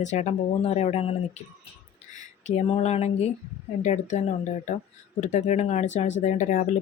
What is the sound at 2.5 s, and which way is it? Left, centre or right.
Speech, left.